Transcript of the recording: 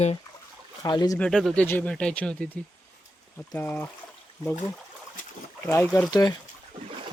खालीच भेटत होते जे भेटायची होती ती. आता बघू, ट्राय करतोय.